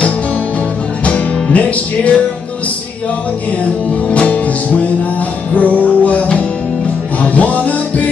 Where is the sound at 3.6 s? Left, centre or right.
Left.